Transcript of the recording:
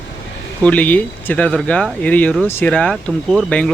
Kudligi, Chitradurga, Hiriyur, Sira, Tumakuru, Bengaluru.